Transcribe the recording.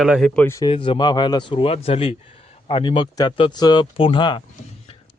हे पैसे जमा व्हायला सुरुवात झाली आणि मग त्यातच पुन्हा.